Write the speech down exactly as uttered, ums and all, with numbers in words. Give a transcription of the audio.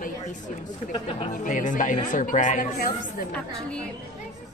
By piece yung script na binibigay Kayo rin ba ay na-surprise? Because that helps them. Actually,